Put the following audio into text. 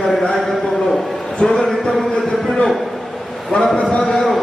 గారి నాయకత్వంలో సోదరుడు ఇంతకుముందే చెప్పిండు వరప్రసాద్ గారు.